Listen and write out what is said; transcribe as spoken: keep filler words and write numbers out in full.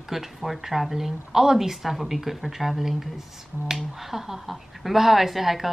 Good for traveling. All of these stuff would be good for traveling because it's small. Remember how I said Haikal?